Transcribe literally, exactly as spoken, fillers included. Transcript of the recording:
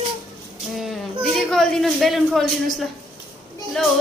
दिदी खोलिदिनुहोस्, बेलुन खोलिदिनुहोस् ल। ल।